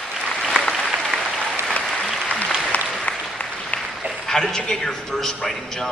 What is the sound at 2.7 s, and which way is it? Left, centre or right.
Applause, left.